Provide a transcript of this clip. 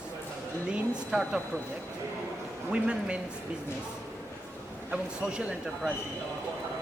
Lean start up project, women means business এবং social enterprise.